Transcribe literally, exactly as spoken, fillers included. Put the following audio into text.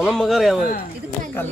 നമുക്കറിയാം.